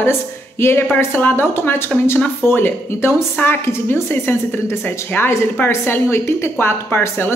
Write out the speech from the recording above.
E ele é parcelado automaticamente na folha. Então, um saque de R$ 1.637, ele parcela em 84 parcelas.